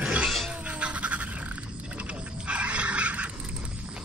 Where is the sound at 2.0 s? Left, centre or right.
Right.